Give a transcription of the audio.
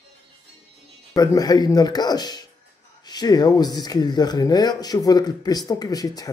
بعد ما حيدنا ال cache، شي ها هو الزيت كاين لداخل هنايا. شوفوا هذاك البيستون كيفاش يتحرك.